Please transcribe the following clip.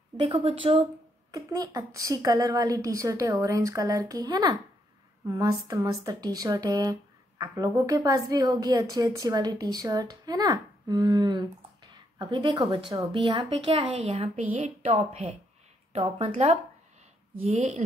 देखो बच्चों, कितनी अच्छी कलर वाली टी शर्ट है, ऑरेंज कलर की है ना, मस्त मस्त टी शर्ट है। आप लोगों के पास भी होगी अच्छी अच्छी वाली टी शर्ट, है ना। अभी देखो बच्चों, अभी यहाँ पे क्या है, यहाँ पे ये टॉप है। टॉप मतलब ये।